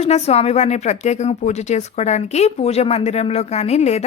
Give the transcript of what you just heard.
స్వామివారిని ప్రత్యేకంగా పూజ చేసుకోవడానికి పూజ మందిరంలో కానీ లేదా